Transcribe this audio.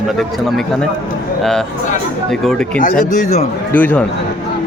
আমরা দেখছিলাম এখানে এই গরুটি কিনছেন। দুইজন। দুইজন।